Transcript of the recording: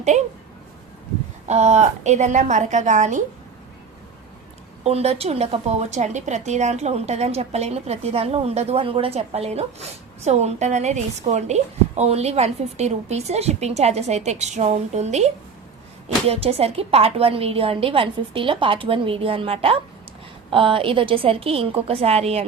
అంటే ఏదన్నా మరక కానీ ఉండొచ్చు, ఉండకపోవచ్చు అండి. ప్రతి దాంట్లో ఉంటుందని చెప్పలేను, ప్రతి దాంట్లో ఉండదు అని కూడా చెప్పలేను. సో ఉంటుందనే తీసుకోండి. Only 150 rupees, shipping charges అయితే ఎక్స్ట్రా ఉంటుంది. ఇది వచ్చేసరికి పార్ట్ 1 వీడియో అండి. 150లో పార్ట్ 1 వీడియో అనమాట. ఇది వచ్చేసరికి ఇంకొక శారీ.